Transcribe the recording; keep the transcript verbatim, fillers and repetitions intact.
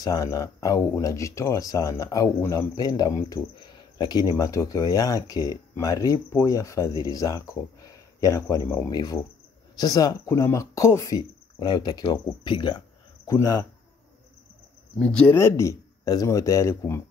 Sana au unajitoa sana au unampenda mtu, lakini matokeo yake, malipo ya fadhili zako yanakuwa ni maumivu. Sasa kuna makofi unayotakiwa kupiga, kuna mijeredi lazima uwe tayari kum.